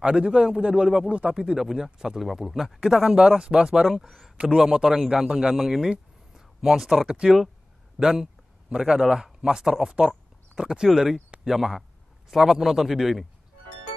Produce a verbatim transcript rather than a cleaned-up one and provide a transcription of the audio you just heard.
Ada juga yang punya dua ratus lima puluh tapi tidak punya seratus lima puluh. Nah, kita akan bahas, bahas bareng kedua motor yang ganteng-ganteng ini, monster kecil, dan mereka adalah Master of Torque terkecil dari Yamaha. Selamat menonton video ini.